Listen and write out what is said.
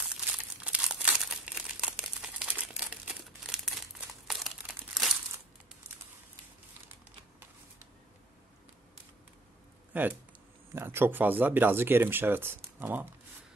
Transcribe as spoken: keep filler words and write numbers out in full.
Evet. Yani çok fazla. Birazcık erimiş, evet. Ama.